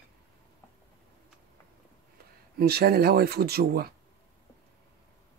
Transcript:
منشان الهواء يفوت جوا.